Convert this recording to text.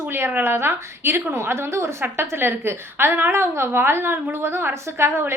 ஊழியர்களாக தான் இருக்கணும். அது வந்து ஒரு சட்டத்தில் இருக்குது. அதனால் அவங்க வாழ்நாள் முழுவதும் அரசுக்காக.